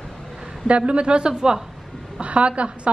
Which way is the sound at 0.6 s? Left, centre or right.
Right.